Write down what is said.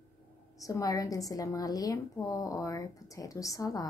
So, mayroon din sila mga liempo or potato salad.